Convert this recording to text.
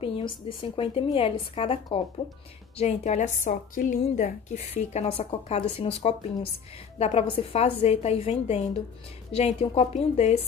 De 50 ml cada copo. Gente, olha só que linda que fica a nossa cocada assim nos copinhos. Dá pra você fazer, tá aí vendendo. Gente, um copinho desse.